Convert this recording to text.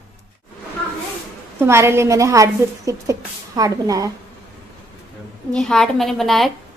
तुम्हारे लिए मैंने हार्ट बिस्किट से हार्ट बनाया। ये हार्ट मैंने बनाया।